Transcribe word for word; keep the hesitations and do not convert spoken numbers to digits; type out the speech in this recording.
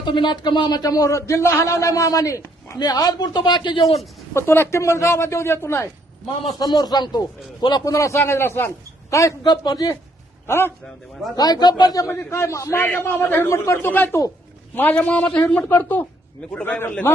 तुम्ही नाटक मामाच्या मोर जिल्हा हलावलाय मामाने. मी आज बोलतो बाकी घेऊन, पण तुला किंमत गावात देऊ देतो नाही. मामा समोर सांगतो तुला, कुणाला सांगायला सांग. काय गप्प म्हणजे हा काय गप्प म्हणजे म्हणजे काय? मा- माझ्या मामाचा हेल्मेट करतो काय तू? माझ्या मामाचा हेल्मेट करतो? मी कुठं काय म्हणलं?